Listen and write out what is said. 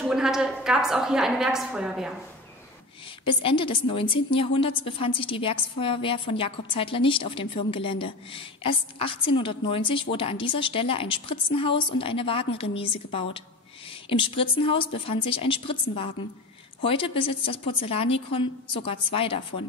Tun hatte, gab es auch hier eine Werksfeuerwehr. Bis Ende des 19. Jahrhunderts befand sich die Werksfeuerwehr von Jakob Zeidler nicht auf dem Firmengelände. Erst 1890 wurde an dieser Stelle ein Spritzenhaus und eine Wagenremise gebaut. Im Spritzenhaus befand sich ein Spritzenwagen. Heute besitzt das Porzellanikon sogar zwei davon.